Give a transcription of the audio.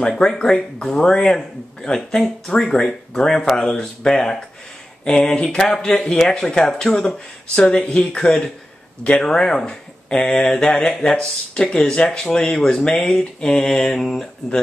My great-great-grand, I think three great-grandfathers back, and he carved it. He actually carved two of them so that he could get around. And that stick is actually was made in the